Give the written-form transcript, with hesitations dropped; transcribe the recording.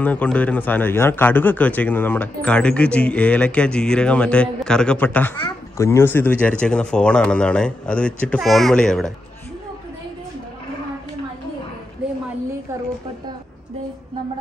കൊണ്ടുവരുന്ന സാധനമായിരിക്കും. കടുകൊക്കെ വെച്ചേക്കുന്നത് നമ്മുടെ കടുക്, ഏലക്ക, ജീരകം, മറ്റേ കറുകപ്പട്ട. കുഞ്ഞൂസ് ഇത് വിചാരിച്ചേക്കുന്ന ഫോണാണെന്നാണ്. അത് വെച്ചിട്ട് ഫോൺ വിളിയാ ഇവിടെ. മല്ലി, കറുവപ്പട്ട, നമ്മുടെ.